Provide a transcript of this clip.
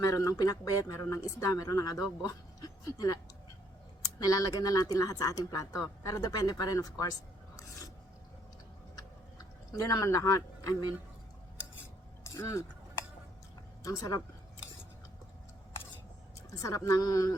Meron ng pinakbet, meron ng isda, meron ng adobo. Nilalagay na natin lahat sa ating plato. Pero depende pa rin, of course. Hindi naman lahat. I mean, ang sarap. Ang sarap ng